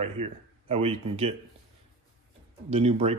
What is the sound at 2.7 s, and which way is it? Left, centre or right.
Speech, centre.